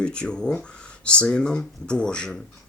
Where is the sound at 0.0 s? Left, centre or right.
Centre.